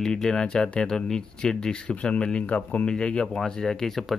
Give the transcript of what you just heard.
Lead लेना चाहते हैं तो नीचे डिस्क्रिप्शन में लिंक आपको मिल जाएगी, आप वहां से जाके इसे।